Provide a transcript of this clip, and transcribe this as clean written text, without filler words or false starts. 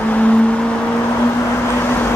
(no speech)